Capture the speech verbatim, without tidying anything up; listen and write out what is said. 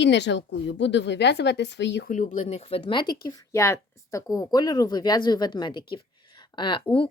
І не жалкую, буду вив'язувати своїх улюблених ведмедиків. Я з такого кольору вив'язую ведмедиків у